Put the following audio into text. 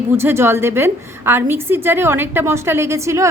বুঝে জল দেবেন। আর মিক্সির জারে অনেকটা মশলা লেগেছিল।